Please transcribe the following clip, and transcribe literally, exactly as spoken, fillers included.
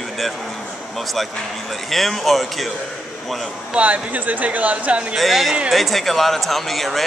Would definitely most likely be late. Him or Akil, one of them. Why? Because they take a lot of time to get ready? They, they take a lot of time to get ready.